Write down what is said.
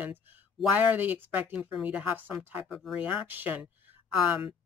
Why are they expecting for me to have some type of reaction?